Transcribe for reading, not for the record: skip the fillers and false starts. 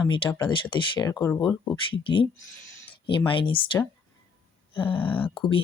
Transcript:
আমি এটা আপনাদের সাথে শেয়ার করব খুব শীঘ্রই। এই মায়োনিজটা খুবই।